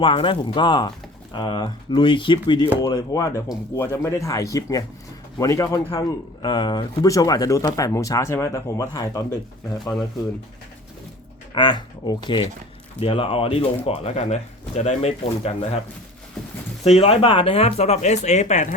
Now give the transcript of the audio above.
วางได้ผมก็ ลุยคลิปวิดีโอเลยเพราะว่าเดี๋ยวผมกลัวจะไม่ได้ถ่ายคลิปไง วันนี้ก็ค่อนข้าง คุณผู้ชมอาจจะดูตอน8โมงเช้าใช่ไหมแต่ผมว่าถ่ายตอนดึกนะฮะตอนกลางคืน อ่ะโอเค เดี๋ยวเราเอาอันนี้ลงก่อนแล้วกันนะ จะได้ไม่ปนกันนะครับ 400 บาทนะครับสำหรับ SA 8